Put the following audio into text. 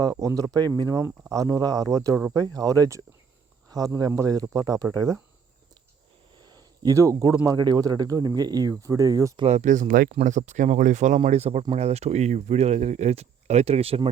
1 ರೂಪಾಯಿ, ಮಿನಿಮಮ್ 667 ರೂಪಾಯಿ, ಅವರೇಜ್ 685 ರೂಪಾಯಿ ಟಾಪ್ ರೇಟ್ ಆಗಿದೆ. ಇದು ಗೂಡ್ ಮಾರ್ಕೆಟ್ ಇವತ್ತು ರೇಟ್ಗಳು. ನಿಮಗೆ ಈ video useful, please like ಮಾಡಿ, ಸಬ್ಸ್ಕ್ರೈಬ್ ಮಾಡ್ಕೊಳ್ಳಿ, ಫಾಲೋ ಮಾಡಿ, ಸಪೋರ್ಟ್ ಮಾಡಿ. ಆದಷ್ಟು ಈ ವಿಡಿಯೋ ರೈತರಿಗೆ ಶೇರ್ ಮಾಡಿ.